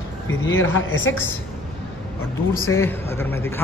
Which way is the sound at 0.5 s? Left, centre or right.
Left.